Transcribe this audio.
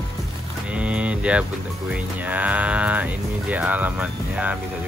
Ini dia bentuk kuenya, ini dia alamatnya, bisa.